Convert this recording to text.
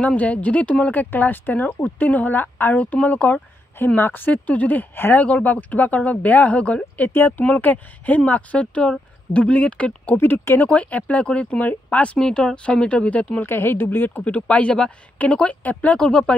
জনাম যে যদি তোমালোকে ক্লাছ 10ৰ উত্তীৰ্ণ হ'লা আৰু তোমালোকৰ সেই মাৰ্কশ্বিটটো যদি হেৰাই গ'ল বা কিবা কাৰণত বেয়া হৈ গ'ল, এতিয়া তোমালোকে সেই মাৰ্কশ্বিটৰ ডুপ্লিকেট কপিটো কেনেকৈ এপ্লাই কৰি তোমাৰ 5 মিনিটৰ 6 মিনিটৰ ভিতৰত তোমালোকে সেই ডুপ্লিকেট কপিটো পাই যাবা, কেনেকৈ এপ্লাই কৰিব পাৰি।